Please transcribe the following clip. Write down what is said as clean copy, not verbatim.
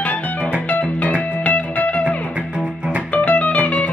(no speech)